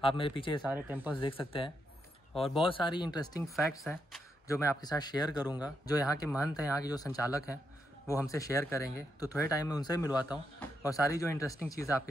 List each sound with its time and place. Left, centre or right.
0.0 s speech: centre
0.6 s speech: centre
1.2 s speech: centre
3.5 s speech: centre
10.3 s a sound: centre
10.9 s speech: centre